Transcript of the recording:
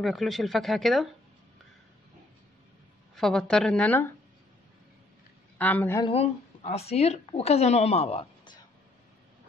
بياكلوش الفاكهة كده، فبضطر ان أنا اعملها لهم عصير وكذا نوع مع بعض.